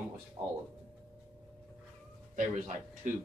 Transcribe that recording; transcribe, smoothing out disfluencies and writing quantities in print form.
Almost all of them. There was like two.